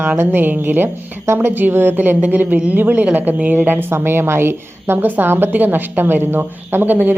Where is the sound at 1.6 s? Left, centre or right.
Right.